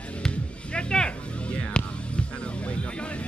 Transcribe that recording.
Get there! Yeah, kind of wake up.